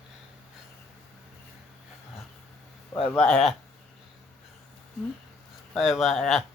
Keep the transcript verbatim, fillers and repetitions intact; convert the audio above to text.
Bye bye. Hmm? Bye bye.